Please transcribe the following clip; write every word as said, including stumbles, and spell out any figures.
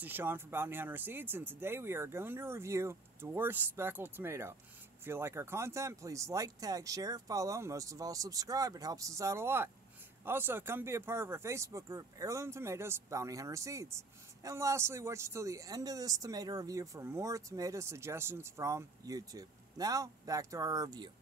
This is Sean from Bounty Hunter Seeds, and today we are going to review Dwarf Speckled Tomato. If you like our content, please like, tag, share, follow, and most of all, subscribe. It helps us out a lot. Also, come be a part of our Facebook group, Heirloom Tomatoes, Bounty Hunter Seeds. And lastly, watch till the end of this tomato review for more tomato suggestions from YouTube. Now, back to our review.